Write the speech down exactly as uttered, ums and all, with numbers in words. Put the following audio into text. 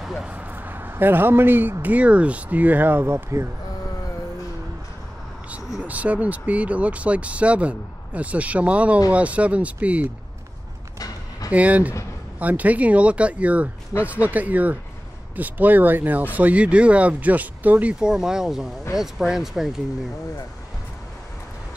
Yes. And how many gears do you have up here? Uh, So you got seven speed. It looks like seven. It's a Shimano uh, seven speed. And I'm taking a look at your, let's look at your display right now. So you do have just thirty-four miles on it. That's brand spanking new. Oh yeah.